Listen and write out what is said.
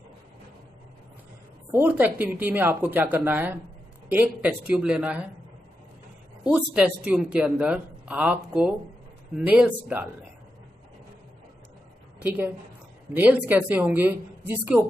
Fourth activity में आपको क्या करना है, एक टेस्ट ट्यूब लेना है, उस टेस्ट ट्यूब के अंदर आपको नेल्स डालने हैं। ठीक है, नेल्स कैसे होंगे, जिसके ऊपर।